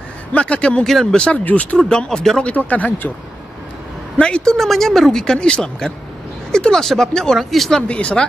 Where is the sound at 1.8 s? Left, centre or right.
Centre.